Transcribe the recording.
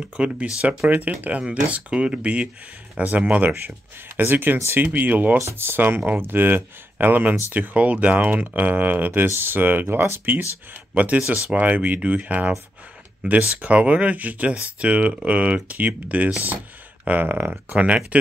Could be separated, and this could be as a mothership. As you can see, we lost some of the elements to hold down this glass piece, but this is why we do have this coverage, just to keep this connected.